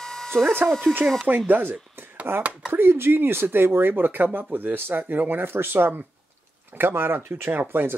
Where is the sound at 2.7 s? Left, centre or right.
Right.